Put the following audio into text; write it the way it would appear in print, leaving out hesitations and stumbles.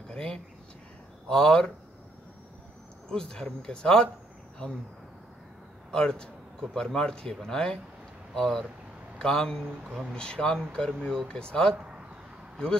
करें और उस धर्म के साथ हम अर्थ को परमार्थीय बनाएं और काम को हम निष्काम कर्मयोग के साथ योग।